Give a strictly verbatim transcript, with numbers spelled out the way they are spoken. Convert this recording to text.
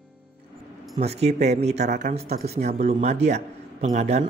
Meski P M I Tarakan statusnya belum madya, pengadaan